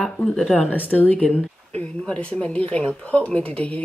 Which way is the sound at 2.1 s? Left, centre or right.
Left.